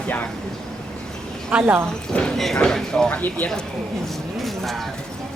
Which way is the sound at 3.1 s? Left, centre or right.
Left.